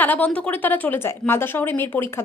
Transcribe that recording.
তালা বন্ধ করে তারা চলে যায়। মালদা শহরে মেয়ের পরীক্ষা।